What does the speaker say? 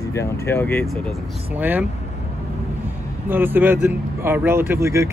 Down tailgate so it doesn't slam. Notice the bed's in relatively good